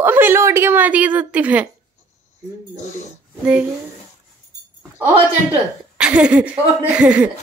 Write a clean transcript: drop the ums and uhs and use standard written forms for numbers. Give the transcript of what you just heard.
मैं लौट के माजी की सुत्ती में। देख। ओ चंट। छोड़।